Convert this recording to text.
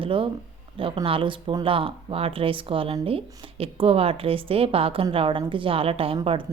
అందులో ఒక 4 స్పూన్ల వాటర్ వేసుకోవాలండి. ఎక్కువ వాటర్ వేస్తే పాకం రావడానికి చాలా టైం పడుతుంది.